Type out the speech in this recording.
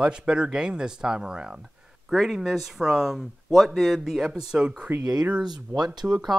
Much better game this time around. Grading this from what did the episode creators want to accomplish?